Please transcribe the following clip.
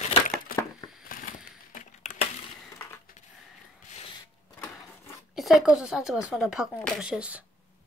Ich zeige kurz das Einzige, was von der Packung übrig ist.